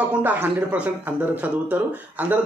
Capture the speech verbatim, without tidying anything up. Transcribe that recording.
తప్పకుండా hundred percent అందరూ చదువుతారు, అందరూ.